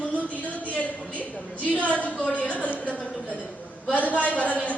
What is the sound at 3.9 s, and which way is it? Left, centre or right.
Speech, left.